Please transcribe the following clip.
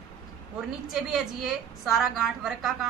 और नीचे भी है जी ये सारा गांठ वर्क का काम।